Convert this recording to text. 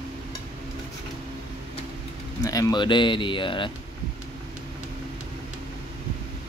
MD thì đây.